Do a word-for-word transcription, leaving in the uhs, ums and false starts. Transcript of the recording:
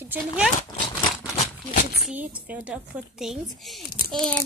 In here, you can see it's filled up with things, and.